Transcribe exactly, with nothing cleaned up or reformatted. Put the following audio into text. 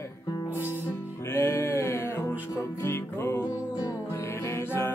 Les rouges coquelicots et les